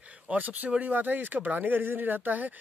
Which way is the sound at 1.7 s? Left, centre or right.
Right.